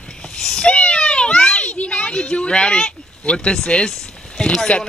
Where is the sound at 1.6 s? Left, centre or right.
Left.